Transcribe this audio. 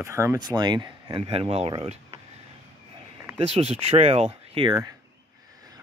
Of Hermit's Lane and Penwell Road. This was a trail here.